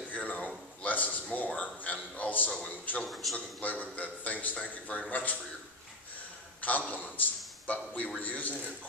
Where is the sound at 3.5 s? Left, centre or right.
Left.